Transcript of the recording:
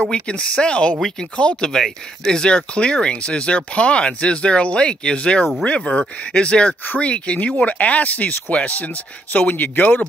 We can sell, we can cultivate? Is there clearings? Is there ponds? Is there a lake? Is there a river? Is there a creek? And you want to ask these questions so when you go to